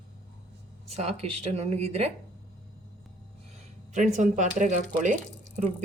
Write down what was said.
ಸಾಕಿಷ್ಟು ನುಣ್ಣಗಿದ್ರೆ friends, ಒಂದು ಪಾತ್ರೆಗೆ ಹಾಕ್ಕೊಳ್ಳಿ. ರುಬ್ಬಿ.